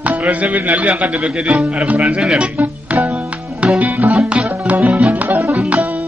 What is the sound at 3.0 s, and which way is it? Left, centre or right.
Music, centre.